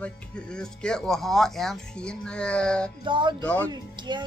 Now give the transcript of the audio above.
Huske å ha en fin Dag, dag. Uke.